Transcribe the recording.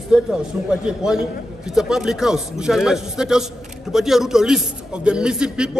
State House tumpatie, kwani it's a public house. We shall march to State House tupatie Ruto list of the missing people.